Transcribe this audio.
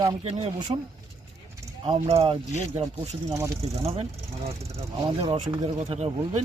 গ্রামকে নিয়ে বসুন, আমরা দিয়ে গ্রাম পরশুদিন আমাদেরকে জানাবেন, আমাদের অসুবিধার কথাটা বলবেন।